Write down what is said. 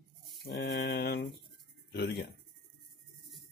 And do it again.